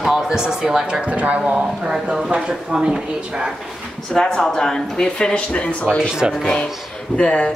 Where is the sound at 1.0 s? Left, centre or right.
Right.